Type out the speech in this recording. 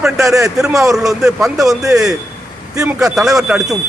பண்ணிட்டாரு திருமா அவர்கள் வந்து பந்தை வந்து திமுக தலைவர்கிட்ட அடிச்சு விட்டார்.